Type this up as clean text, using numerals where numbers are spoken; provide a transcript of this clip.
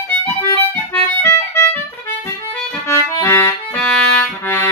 (no speech)